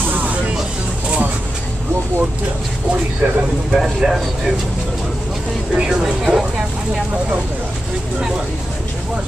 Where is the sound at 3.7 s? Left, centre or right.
Centre.